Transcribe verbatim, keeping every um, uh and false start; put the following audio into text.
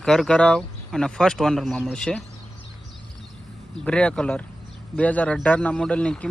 ઘર ઘરાવ અને ફર્સ્ટ ઓનરમાં મળશે. ગ્રે કલર, બે હજાર અઢારના મોડલની કિંમત.